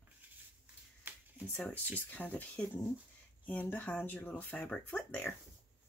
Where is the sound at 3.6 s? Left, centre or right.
Left.